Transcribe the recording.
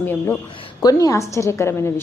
సమయంలో కొన్ని ఆశ్చర్యకరమైన.